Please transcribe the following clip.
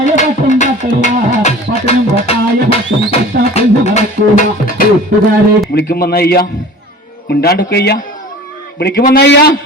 പാട്ടും പാട്ടല്ല, പാട്ടിനും പാട്ടായ പാട്ടും പാട്ടാ മറക്കൂല കൂട്ടുകാരെ. വിളിക്കുമ്പോ അയ്യാ മിണ്ടാണ്ടൊക്കെ അയ്യാ, വിളിക്കുമ്പോ അയ്യാ.